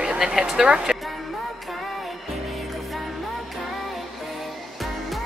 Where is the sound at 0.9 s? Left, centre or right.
Centre.